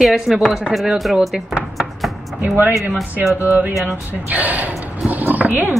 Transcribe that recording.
Y a ver si me puedo deshacer del otro bote. Igual hay demasiado todavía, no sé. Bien.